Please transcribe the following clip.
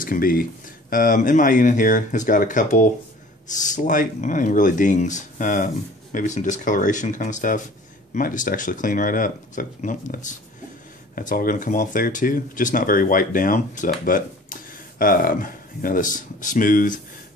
Can be. In my unit here has got a couple slight, not even really dings, maybe some discoloration kind of stuff. It might just actually clean right up. Except, nope, that's all going to come off there too. Just not very wiped down. So, but you know, this smooth.